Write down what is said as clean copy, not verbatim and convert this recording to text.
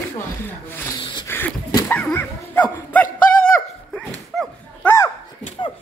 No, please.